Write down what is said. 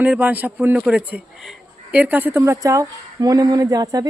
মনের বাঞ্ছা পূর্ণ করেছে। এর কাছে তোমরা চাও, মনে মনে যা চাবে।